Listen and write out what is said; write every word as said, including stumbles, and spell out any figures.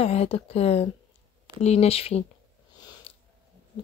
هذاك اللي ناشفين.